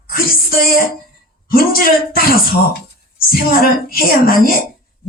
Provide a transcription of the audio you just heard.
그리스도의 본질을 따라서 생활을 해야만이.